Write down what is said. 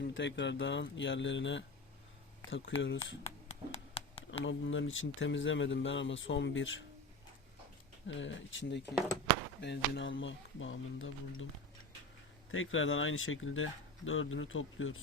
Şimdi tekrardan yerlerine takıyoruz. Ama bunların içini temizlemedim ben ama son bir içindeki benzini almak bağımında vurdum. Tekrardan aynı şekilde dördünü topluyoruz.